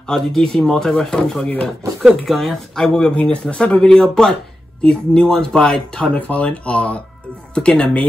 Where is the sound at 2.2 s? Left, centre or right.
Centre; by 3.8 s left.